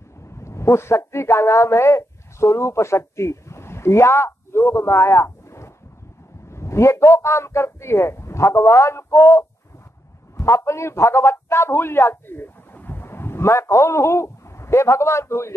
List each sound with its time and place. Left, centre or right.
0.2 s a man's voice: left